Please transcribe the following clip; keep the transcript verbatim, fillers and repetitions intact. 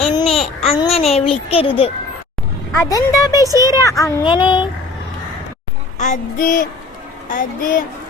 എന്നെ അങ്ങനെ വിളിക്കരുത്. അതെന്താ ബഷീറ അങ്ങനെ? അത് അത്.